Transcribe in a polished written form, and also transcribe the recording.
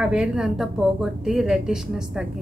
ఆ వేడినంతా పోగొట్టి రెడ్డిష్నెస్ తగ్గి.